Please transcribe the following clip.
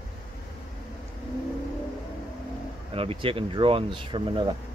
And I'll be taking drones from another.